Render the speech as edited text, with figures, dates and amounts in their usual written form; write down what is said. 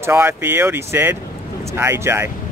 Entire field, he said, it's AJ.